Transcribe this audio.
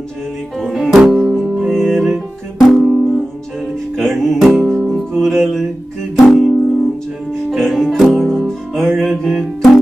அஞ்சலி பொன்னே உன் பெயருக்கு பொன்னாஞ்சலி, கண்ணே உன் குரலுக்கு கீதாஞ்சலி, கண் காணா அழகுக்கு.